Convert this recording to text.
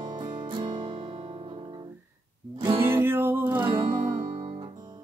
Bir yol var ama.